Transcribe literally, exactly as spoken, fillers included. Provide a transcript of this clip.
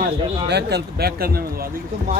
Back कर back करने में दबा दी।